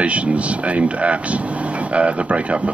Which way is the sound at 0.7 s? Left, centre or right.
Right.